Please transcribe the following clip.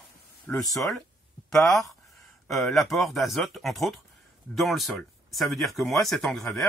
Le sol par l'apport d'azote, entre autres, dans le sol. Ça veut dire que moi, cet engrais vert,